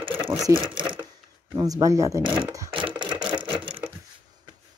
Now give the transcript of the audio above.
Così non sbagliate niente.